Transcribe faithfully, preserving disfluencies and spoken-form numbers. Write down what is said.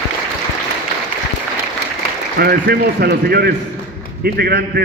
Agradecemos a los señores integrantes.